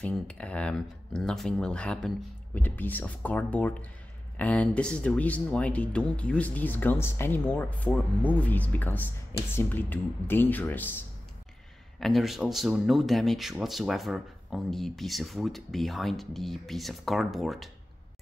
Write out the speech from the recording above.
Think nothing will happen with a piece of cardboard. And this is the reason why they don't use these guns anymore for movies, because it's simply too dangerous. And there's also no damage whatsoever on the piece of wood behind the piece of cardboard.